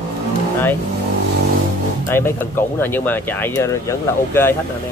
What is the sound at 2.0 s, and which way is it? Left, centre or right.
Speech, centre.